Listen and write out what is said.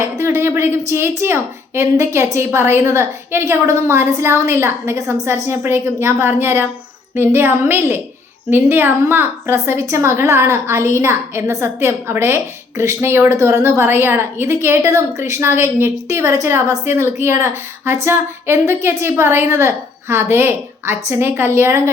ഇത് കഴിഞ്ഞപ്പോഴേക്കും ചേച്ചിയോ എന്തൊക്കെയാ ചേച്ചി പറയുന്നത്, എനിക്ക് അങ്ങോട്ടൊന്നും മനസ്സിലാവുന്നില്ല എന്നൊക്കെ സംസാരിച്ചപ്പോഴേക്കും ഞാൻ പറഞ്ഞുതരാം. നിന്റെ അമ്മയില്ലേ, നിന്റെ അമ്മ പ്രസവിച്ച മകളാണ് അലീന എന്ന സത്യം അവിടെ കൃഷ്ണയോട് തുറന്നു പറയാണ്. ഇത് കേട്ടതും കൃഷ്ണാകെ ഞെട്ടി വരച്ചൊരവസ്ഥയിൽ നിൽക്കുകയാണ്. അച്ഛാ എന്തൊക്കെയാ ചേച്ചി പറയുന്നത്? അതെ, അച്ഛനെ കല്യാണം